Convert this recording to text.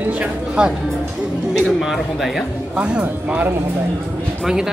හරි. මේක මාර හොඳයි ආ. ආ එහෙමයි. මාරම හොඳයි. මං හිතන්නේ.